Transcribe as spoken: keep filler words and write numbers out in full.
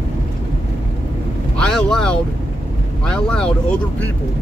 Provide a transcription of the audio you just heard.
I allowed, I allowed other people.